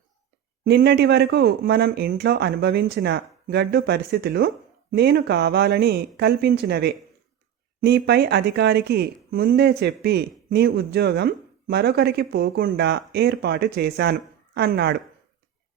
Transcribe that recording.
నిన్నటి వరకు మనం ఇంట్లో అనుభవించిన గడ్డు పరిస్థితులు నేను కావాలని కల్పించినవే. నీ పై అధికారికి ముందే చెప్పి నీ ఉద్యోగం మరొకరికి పోకుండా ఏర్పాటు చేశాను అన్నాడు.